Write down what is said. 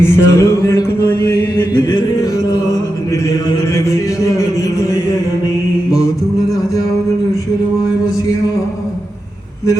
സകലവും കേൾക്കുന്നവനേ, നിന്റെ അനുഗ്രഹത്താൽ നിന്റെ അപേക്ഷ നീ കേൾക്കണമേ. മഹത്വമുള്ള രാജാവും രക്ഷകനുമായ മശീഹ.